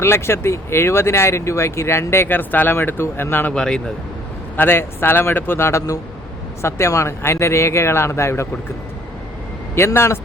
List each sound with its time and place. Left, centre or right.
0.0 s speech: left
3.5 s speech: centre
4.5 s speech: left
9.7 s speech: left